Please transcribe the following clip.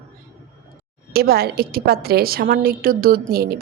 এবার একটি পাত্রে সামান্য একটু দুধ নিয়ে নিব।